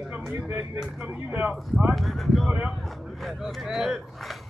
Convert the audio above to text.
Come to you, baby. Make it come to you now. All right, go now.